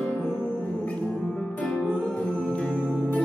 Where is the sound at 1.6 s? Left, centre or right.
Left.